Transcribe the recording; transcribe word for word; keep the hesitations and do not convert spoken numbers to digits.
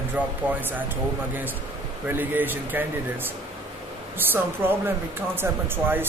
Drop points at home against relegation candidates. Some problem, it can't happen twice.